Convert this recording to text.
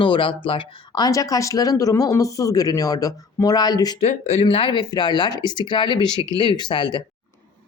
Uğrattılar. Ancak Haçlıların durumu umutsuz görünüyordu. Moral düştü, ölümler ve firarlar istikrarlı bir şekilde yükseldi.